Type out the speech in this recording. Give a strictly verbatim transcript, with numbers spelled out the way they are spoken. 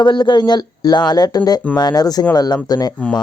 ലെവലിൽ കഴിഞ്ഞാൽ ലാലേട്ടന്റെ മാനറിസങ്ങളെല്ലാം തന്നെ.